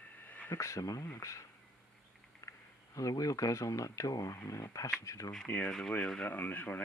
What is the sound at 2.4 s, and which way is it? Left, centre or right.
Speech, left.